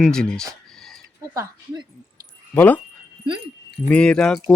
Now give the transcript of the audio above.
জিনিস? পোকা। বলো। মেয়েরা।